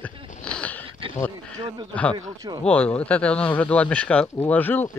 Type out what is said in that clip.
Вот. Вот это он уже два мешка уложил.